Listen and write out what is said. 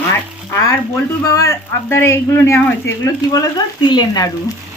আর বল্টুর বাবার আবদারে এইগুলো নেওয়া হয়েছে। এগুলো কি বলো তো, তিলের নাড়ু।